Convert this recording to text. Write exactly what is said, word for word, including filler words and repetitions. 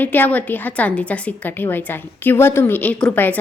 त्यावरती हा चांदीचा सिक्का ठेवायचा आहे किंवा तुम्ही एक रुपयाचा.